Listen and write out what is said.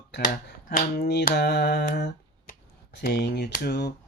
축하합니다. 생일.